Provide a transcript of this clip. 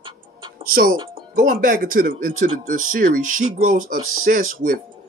So going back into the series, she grows obsessed with